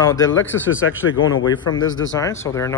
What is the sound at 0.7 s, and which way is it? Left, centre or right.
Speech, left.